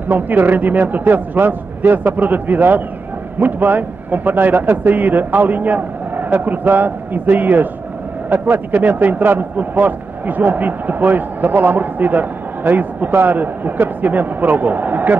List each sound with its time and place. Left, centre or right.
0.1 s speech: right